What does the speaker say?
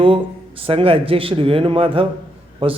సంఘ అధ్యక్షుడు వేణుమాధవ్, పశు.